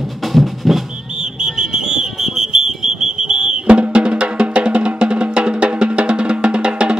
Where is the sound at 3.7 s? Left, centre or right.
Right.